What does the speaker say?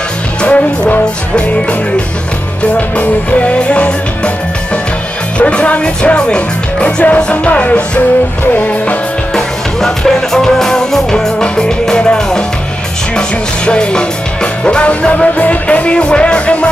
Tell me once, baby, tell me again. Third time you tell me, it doesn't matter again. Well, I've been around the world, baby, and I'll shoot you straight. Well, I've never been anywhere in my